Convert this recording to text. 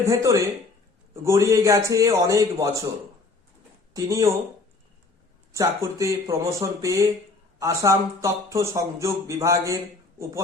ভেতরে গড়িয়ে গেছে অনেক বছর। তিনিও চাকরিতে প্রমোশন পেয়ে আসাম তথ্য সংযোগ বিভাগের।